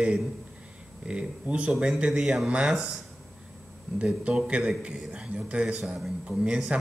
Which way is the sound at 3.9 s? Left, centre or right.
Centre.